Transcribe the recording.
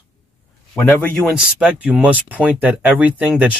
Whenever you inspect, you must point at everything that